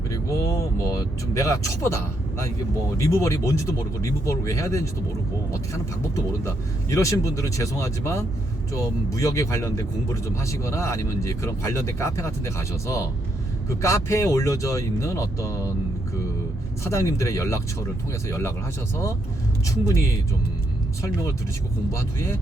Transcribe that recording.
그리고 뭐 좀 내가 초보다, 나 이게 뭐 리무벌이 뭔지도 모르고 리무벌을 왜 해야 되는지도 모르고 어떻게 하는 방법도 모른다, 이러신 분들은 죄송하지만 좀 무역에 관련된 공부를 좀 하시거나 아니면 이제 그런 관련된 카페 같은 데 가셔서 그 카페에 올려져 있는 어떤 그 사장님들의 연락처를 통해서 연락을 하셔서 충분히 좀 설명을 들으시고 공부한 후에.